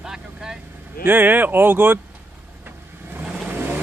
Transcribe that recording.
Back okay? Yeah, all good.